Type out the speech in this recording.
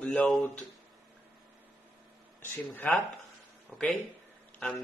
Load SimHub, okay, and